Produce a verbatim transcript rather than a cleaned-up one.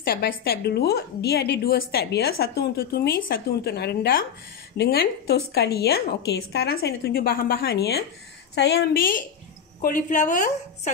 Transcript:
Step by step dulu. Dia ada dua step ya. Satu untuk tumis, satu untuk nak rendam dengan toast sekali ya. Okey, sekarang saya nak tunjuk bahan-bahan ya. Saya ambil cauliflower.